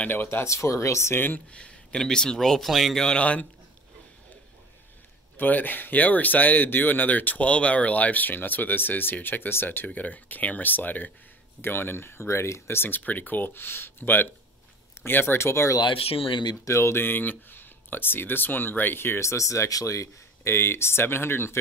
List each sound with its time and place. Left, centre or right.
0.1 s speech: left
0.5 s speech: left
1.5 s speech: centre
5.4 s speech: left
17.0 s speech: left
20.5 s speech: left